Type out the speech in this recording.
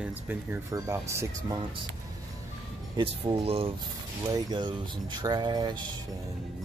It's been here for about 6 months. It's full of Legos and trash and